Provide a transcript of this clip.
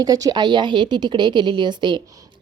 अनिकाची आई आहे ती तिकडे गेलेली असते.